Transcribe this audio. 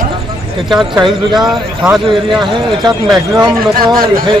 त्याच्यात 40 बिघा हा जो एरिया आहे, याच्यात मॅक्झिमम लोक हे.